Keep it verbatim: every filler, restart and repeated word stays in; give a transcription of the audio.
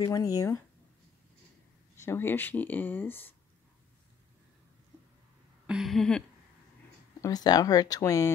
One U. So here she is without her twin.